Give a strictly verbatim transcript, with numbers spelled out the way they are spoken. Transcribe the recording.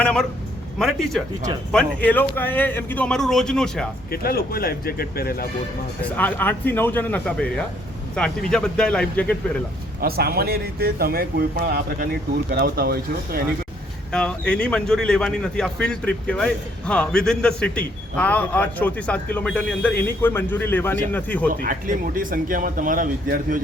અને અમારું મારા ટીચર પણ એ લોકોએ એમ કીધું અમારું રોજનું છે આ. કેટલા લોકોએ લાઈફ જેકેટ પહેરેલા બોટમાં હતા? આ- આઠથી નવ જણ નતા પહેર્યા, આઠથી બીજા બધાએ લાઈફ જેકેટ પહેરેલા. અ, સામાન્ય રીતે તમે કોઈ પણ આ પ્રકારની ટૂર કરાવતા હોય છો તો એની અ, એની મંજૂરી લેવાની નથી. આ ફિલ્ડ ટ્રીપ કહેવાય. હા, within the city, આ આ છ થી સાત કિલોમીટરની અંદર એની કોઈ મંજૂરી લેવાની નથી હોતી. તો આટલી મોટી સંખ્યામાં તમારા વિદ્યાર્થીઓ.